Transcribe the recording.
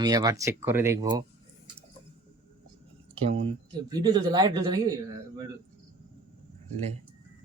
আমি আবার চেক করে দেখবো কেমন। ভিডিও চলছে, লাইট জ্বলছে নাকি? লে।